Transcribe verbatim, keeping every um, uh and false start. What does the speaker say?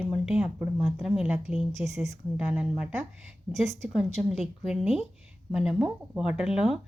ఉంటే అప్పుడు మాత్రం ఇలా క్లీన్ చేసేసుకుంటానన్నమాట. జస్ట్ కొంచెం లిక్విడ్ని మనము వాటర్లో.